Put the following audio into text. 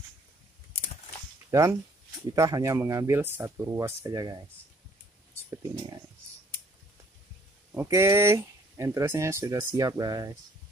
Dan kita hanya mengambil satu ruas saja guys. Seperti ini guys. Oke, entresnya sudah siap guys.